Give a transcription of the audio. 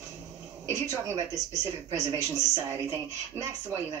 If you're talking about this Pacific Preservation Society thing, Mac's the one you have.